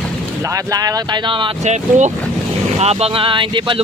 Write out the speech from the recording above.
Lakad-lakad lang tayo ng mga Cebu habang hindi pa.